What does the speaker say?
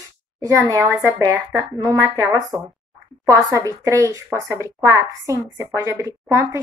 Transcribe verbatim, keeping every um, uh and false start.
janelas abertas numa tela só. Posso abrir três? Posso abrir quatro? Sim, você pode abrir quantas